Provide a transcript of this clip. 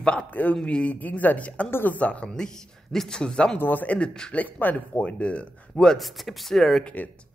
Irgendwie gegenseitig andere Sachen, nicht zusammen. Sowas endet schlecht, meine Freunde. Nur als Tipp, Sierra Kidd.